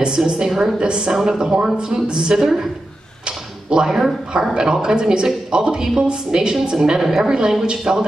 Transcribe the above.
As soon as they heard this sound of the horn, flute, zither, lyre, harp, and all kinds of music, all the peoples, nations, and men of every language fell